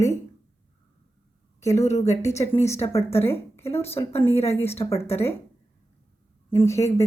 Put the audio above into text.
ಕೆಲವರು ಗಟ್ಟಿ ಚಟ್ನಿ ಇಷ್ಟಪಡ್ತಾರೆ, ಕೆಲವರು ಸ್ವಲ್ಪ ನೀರಾಗಿ ಇಷ್ಟಪಡ್ತಾರೆ. ನಿಮ್ಗೆ ಹೇಗೆ.